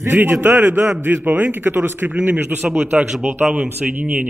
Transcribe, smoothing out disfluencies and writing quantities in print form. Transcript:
Две детали, да, две половинки, которые скреплены между собой также болтовым соединением.